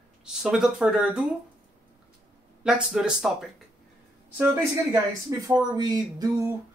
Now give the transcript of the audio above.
So without further ado, let's do this topic. So basically guys, before we do